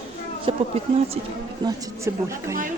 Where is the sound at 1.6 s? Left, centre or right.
Centre.